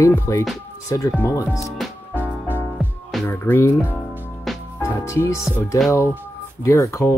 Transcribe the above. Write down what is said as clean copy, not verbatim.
Nameplate, Cedric Mullins. And our green, Tatis, Odell, Gerrit Cole,